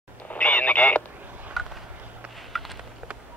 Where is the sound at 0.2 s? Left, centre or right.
Left.